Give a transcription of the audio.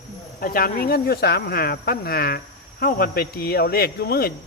อาจารย์มีเงินอยู่35,500เฮาพันไปตีเอาเลขอยู่มือ